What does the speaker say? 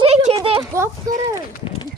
Kedi. Kapkara.